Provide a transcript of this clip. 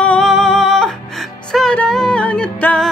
사랑했다.